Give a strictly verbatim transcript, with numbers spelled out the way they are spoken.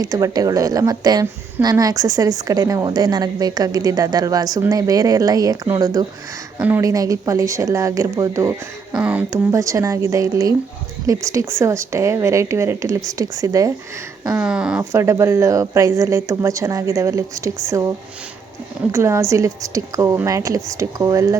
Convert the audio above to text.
ಇತ್ತು ಬಟ್ಟೆಗಳು ಎಲ್ಲ. ಮತ್ತು ನಾನು ಆ್ಯಕ್ಸಸರೀಸ್ ಕಡೆಯೇ ಹೋದೆ, ನನಗೆ ಬೇಕಾಗಿದ್ದಿದ್ದು ಅದಲ್ವಾ, ಸುಮ್ಮನೆ ಬೇರೆ ಎಲ್ಲ ಯಾಕೆ ನೋಡೋದು. ನೋಡಿ, ನೈಲ್ ಪಾಲಿಶ್ ಎಲ್ಲ ಆಗಿರ್ಬೋದು, ತುಂಬ ಚೆನ್ನಾಗಿದೆ ಇಲ್ಲಿ. ಲಿಪ್ಸ್ಟಿಕ್ಸು ಅಷ್ಟೇ, variety variety lipsticks ಇದೆ. ಅಫೋರ್ಡಬಲ್ ಪ್ರೈಸಲ್ಲಿ ತುಂಬ ಚೆನ್ನಾಗಿದ್ದಾವೆ ಲಿಪ್ಸ್ಟಿಕ್ಸು, ಗ್ಲಾಸಿ lipstick, mat lipstick ಎಲ್ಲ.